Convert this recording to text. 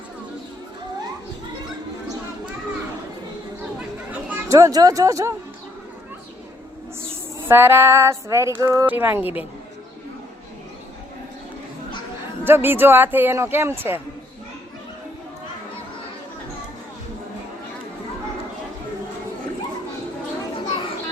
જો જો જો જો, સરસ, વેરી ગુડ. શિવાંગીબેન, જો બીજો હાથ એનો કેમ છે?